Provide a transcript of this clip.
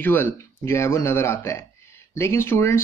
Visual जो है वो नज़र आता है। लेकिन स्टूडेंट्स,